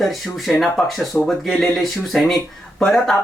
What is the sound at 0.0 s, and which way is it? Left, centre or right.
Speech, centre.